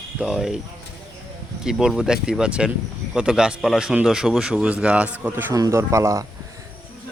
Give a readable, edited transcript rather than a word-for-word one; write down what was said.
তো কি বলবো, দেখতেই পাচ্ছেন কত গাছপালা সুন্দর, সবুজ সবুজ গাছ, কত সুন্দর পালা।